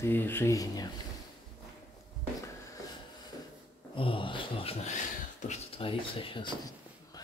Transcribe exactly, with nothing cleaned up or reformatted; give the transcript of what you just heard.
Жизни. О, сложно. То, что творится сейчас.